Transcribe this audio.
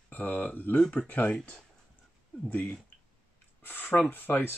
Lubricate the front face